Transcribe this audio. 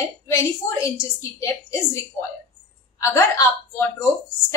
24 inches की depth is required. अगर आप वार्डरोब